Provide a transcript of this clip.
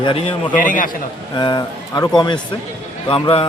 হিয়ারিংয়ে মোটামুটি আরও কম এসছে। তো আমরা